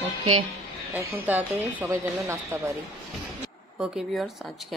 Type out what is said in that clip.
ওকে, এখন তাড়াতাড়ি সবাই যেন নাস্তা পারি। ওকে ভিউয়ার্স, আজকে।